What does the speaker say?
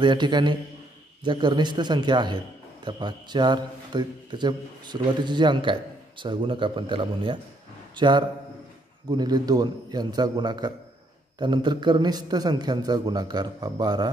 या ठिकाणी ज्या कर्णिस्थ संख्या आहेत त्या पहा 4, तर त्याच्या सुरुवातीचे जे अंक आहेत सहगुणक आपण त्याला म्हणूया, 4 गुणिले 2 यांचा गुणाकार, त्यानंतर कर्णिस्थ संख्यांचा गुणाकार 12.